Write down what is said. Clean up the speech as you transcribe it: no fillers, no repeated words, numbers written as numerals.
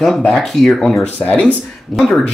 Come back here on your settings, under